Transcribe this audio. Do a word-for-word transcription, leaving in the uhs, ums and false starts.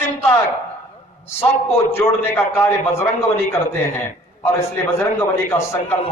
तक सबको जोड़ने का कार्य बजरंगबली करते हैं और इसलिए बजरंगबली का संकल्प।